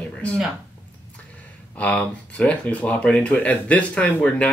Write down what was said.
No. So yeah, I guess we'll hop right into it. At this time, we're not